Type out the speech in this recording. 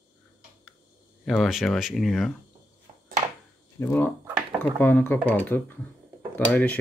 Yavaş yavaş iniyor. Şimdi bunu kapağını kapatıp daire.